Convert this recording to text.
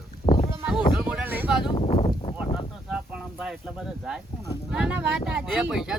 Hotel bottle નહીં બાજુ? Hotel તો સા, પણ આમ ભાઈ એટલા બધા જાય કોણ આમ? ના ના, વાત સાચી. બે પૈસા.